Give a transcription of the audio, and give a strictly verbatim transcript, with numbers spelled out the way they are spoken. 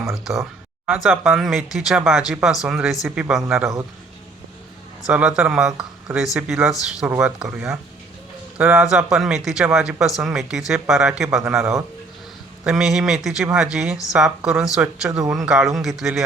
समर्थ. आज आपण मेथीच्या भाजीपासून रेसिपी बघणार आहोत. चला तर मग रेसिपीला सुरुवात करूया. तर आज आपण मेथीच्या भाजीपासून मेथीचे पराठे बघणार आहोत. तर मी ही मेथीची भाजी साफ करून स्वच्छ धुवून गाळून घेतलेली.